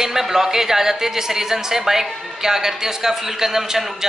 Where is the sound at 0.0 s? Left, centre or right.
Centre.